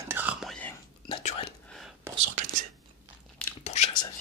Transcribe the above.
Un des rares moyens naturels pour s'organiser, pour gérer sa vie.